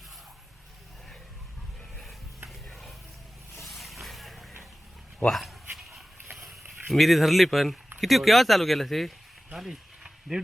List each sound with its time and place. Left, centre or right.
2.6 s a sound: centre
3.7 s vehicle: centre
5.3 s speech: centre
5.7 s a sound: centre
6.8 s speech: centre
9.5 s speech: centre